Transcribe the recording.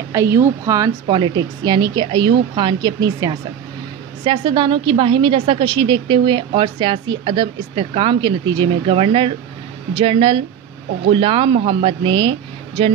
Ayub Khan politics, यानी कि अयूब खान की अपनी सियासत। सियासतदानों की बाहमी रसाकशी देखते हुए और सियासी अदम इस्तेहकाम के नतीजे में गवर्नर जनरल ग़ुलाम मोहम्मद ने।